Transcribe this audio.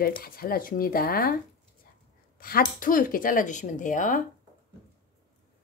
다 잘라줍니다. 파투 이렇게 잘라주시면 돼요.